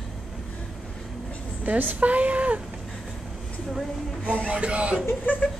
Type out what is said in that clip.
There's fire! To the rain. Oh my god.